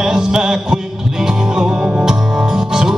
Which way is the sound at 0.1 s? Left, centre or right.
Centre.